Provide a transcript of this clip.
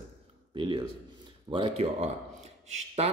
Beleza. Agora aqui, ó. Está